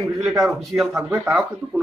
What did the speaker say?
Invigilator official থাকবে, তারাও কিন্তু কোনো।